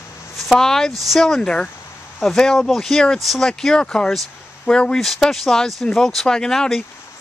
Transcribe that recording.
5-cylinder, available here at Select Eurokars, where we've specialized in Volkswagen Audi.